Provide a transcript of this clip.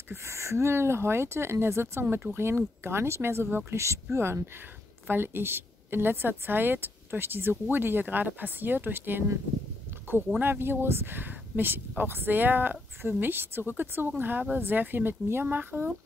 Gefühl heute in der Sitzung mit Doreen gar nicht mehr so wirklich spüren, weil ich in letzter Zeit durch diese Ruhe, die hier gerade passiert, durch den Coronavirus, mich auch sehr für mich zurückgezogen habe, sehr viel mit mir mache.